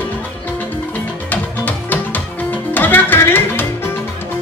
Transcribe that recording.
Ọba Kàní.